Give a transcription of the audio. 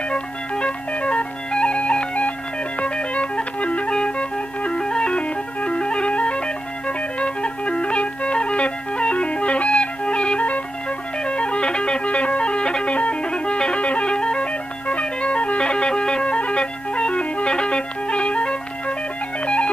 (no speech)